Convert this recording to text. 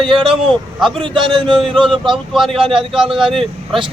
చేయడము అభివృద్ధి అనేది మేము ఈరోజు ప్రభుత్వాన్ని కానీ అధికారులు కానీ ప్రశ్న.